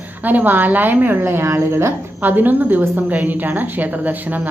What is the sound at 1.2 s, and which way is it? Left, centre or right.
Speech, right.